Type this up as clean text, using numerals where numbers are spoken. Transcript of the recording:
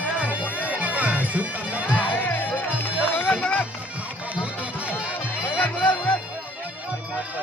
สิงห์ดำน้ำขาว หัวตัวเท่า